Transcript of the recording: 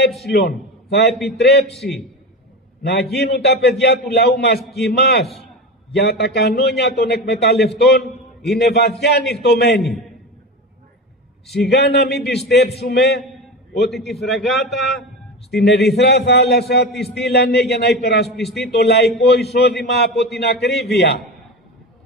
Θα επιτρέψει να γίνουν τα παιδιά του λαού μας κιμάς για τα κανόνια των εκμεταλλευτών είναι βαθιά νυχτωμένη. Σιγά να μην πιστέψουμε ότι τη φρεγάτα στην Ερυθρά Θάλασσα τη στείλανε για να υπερασπιστεί το λαϊκό εισόδημα από την ακρίβεια.